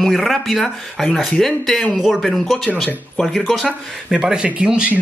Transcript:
Muy rápida, hay un accidente, un golpe en un coche, no sé, cualquier cosa, me parece que un